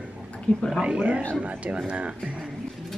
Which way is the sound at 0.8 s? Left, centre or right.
Right.